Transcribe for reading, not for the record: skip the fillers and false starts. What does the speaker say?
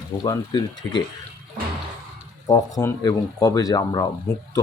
ভোগান্তির থেকে কখন এবং কবে যে আমরা মুক্ত।